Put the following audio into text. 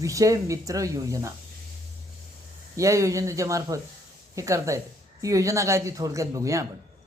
विषय मित्र योजना, या योजनेच्या मार्फत हे करता येते. ही योजना काय ती थोडक्यात बघूया आपण.